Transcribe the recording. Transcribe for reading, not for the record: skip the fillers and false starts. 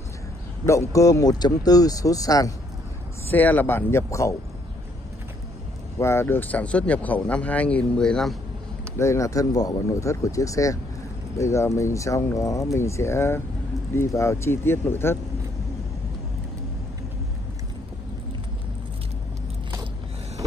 Động cơ 1.4 số sàn. Xe là bản nhập khẩu và được sản xuất nhập khẩu năm 2015. Đây là thân vỏ và nội thất của chiếc xe. Bây giờ mình xong đó mình sẽ đi vào chi tiết nội thất.